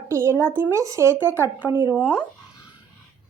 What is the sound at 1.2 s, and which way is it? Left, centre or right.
Speech, right.